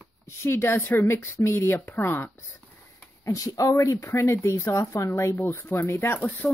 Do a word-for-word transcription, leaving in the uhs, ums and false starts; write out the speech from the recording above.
she does her mixed media prompts. And she already printed these off on labels for me. That was so